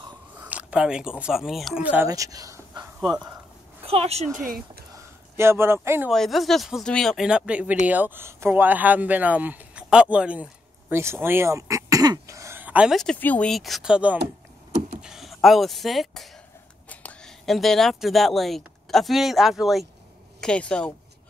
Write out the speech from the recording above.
Probably ain't gonna stop me. I'm savage. What? Caution tape. Yeah, but anyway, this is just supposed to be an update video for why I haven't been uploading recently. I missed a few weeks because I was sick. And then after that, like, a few days after, like, okay, so